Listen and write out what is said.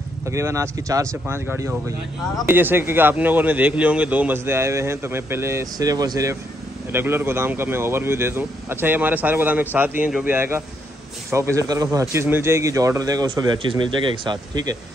तकरीबन आज की 4 से 5 गाड़ियाँ हो गई हैं। जैसे कि आपने लोगों ने देख लिए होंगे, 2 मज़दे आए हुए हैं। तो मैं पहले सिर्फ और सिर्फ रेगुलर गोदाम का मैं ओवरव्यू दे दूँ। अच्छा, ये हमारे सारे गोदाम एक साथ ही हैं, जो भी आएगा शॉप विजिट करेगा उसको हर चीज़ मिल जाएगी, जो ऑर्डर देगा उसको भी हर चीज़ मिल जाएगी एक साथ, ठीक है।